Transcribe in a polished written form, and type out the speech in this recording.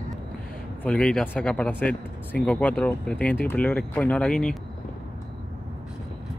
Folgueira saca para set 5-4, pero tiene triple break point ahora Guini.